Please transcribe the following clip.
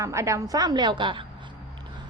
อดัมฟาร์มแล้วก็